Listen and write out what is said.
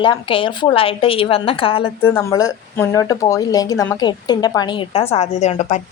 എല്ലാം കെയർഫുള്ളായിട്ട് ഈ വന്ന കാലത്ത് നമ്മൾ മുന്നോട്ട് പോയില്ലെങ്കിൽ നമുക്ക് എട്ടിന്റെ പണി കിട്ടാൻ സാധ്യതയുണ്ട്.